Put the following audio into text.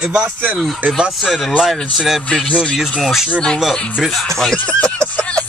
If I set a lighter to that bitch hoodie, it's gonna shrivel up, bitch. Like.